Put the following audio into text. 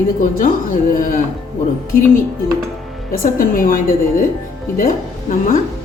இது கொஞ்சம் ஒரு கிருமி, இது விஷத்தன்மை வாய்ந்தது. இதை நம்ம